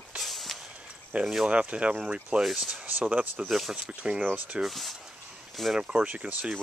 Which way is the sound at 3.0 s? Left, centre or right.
Right.